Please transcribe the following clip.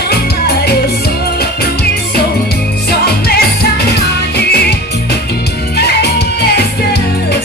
Eu sopro e sou só metade. Esperança.